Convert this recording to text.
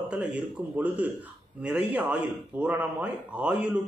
இருக்கும் பொழுது நிறைய ஆயுள் பூரணமாய் ஆயுள்.